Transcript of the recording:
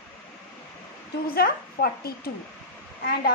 2s are 42 and